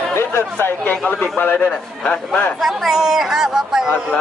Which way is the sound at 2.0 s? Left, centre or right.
Left.